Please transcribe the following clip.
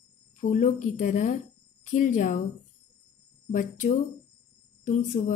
फूलों की तरह खिल जाओ। बच्चों, तुम सुबह।